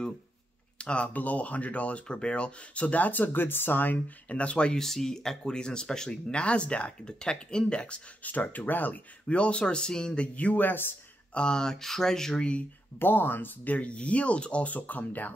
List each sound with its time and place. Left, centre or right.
0.7 s speech: left
4.7 s speech: centre; by 9.0 s left
9.3 s speech: left
11.3 s speech: centre
13.0 s speech: left
13.7 s speech: left